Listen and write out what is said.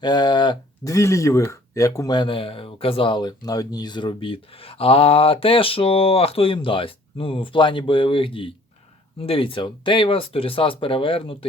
Дві лівих, як у мене казали на одній з робіт, а те, що а хто їм дасть, ну, в плані бойових дій. Ну, дивіться, Тейвас, Турісас перевернутий.